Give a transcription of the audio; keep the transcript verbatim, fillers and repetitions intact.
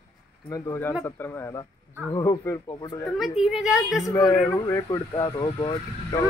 मैं दो हज़ार सत्रह में आया था, जो फिर पॉपट हो जाती है। तो मैं तीन हजार दस मैं हूँ एक उड़ता रोबोट।